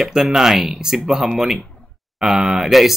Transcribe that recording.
Chapter 9, simple harmonic. That is